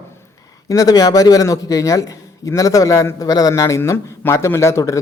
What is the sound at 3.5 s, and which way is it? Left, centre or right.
Speech, left.